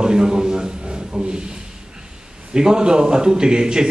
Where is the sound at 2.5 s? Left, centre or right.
Right.